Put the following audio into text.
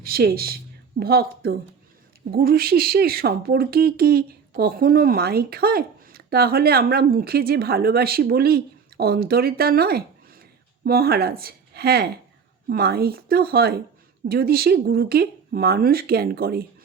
শেষ। ভক্ত, গুরু শিষ্যের সম্পর্কে কি কখনো মায়িক হয়? তাহলে আমরা মুখে যে ভালোবাসি বলি, অন্তরে তা নয়? মহারাজ, হ্যাঁ, মায়িক তো হয় যদি সে গুরুকে মানুষ জ্ঞান করে।